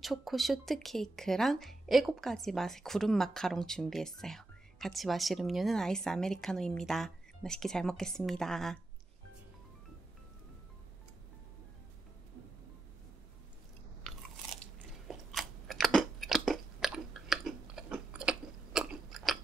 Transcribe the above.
초코 쇼트케이크랑 7가지 맛의 구름 마카롱 준비했어요. 같이 마실 음료는 아이스 아메리카노입니다. 맛있게 잘 먹겠습니다.